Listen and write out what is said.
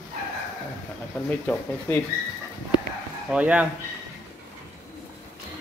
หากันไม่จบไม่สิ้น พอยัง